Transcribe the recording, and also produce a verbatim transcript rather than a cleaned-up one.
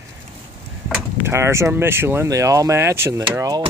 Tires are Michelin. They all match and they're all